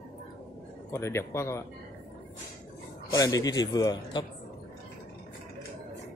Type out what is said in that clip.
Con này đẹp quá các bạn. Con này mình đi thì vừa thấp.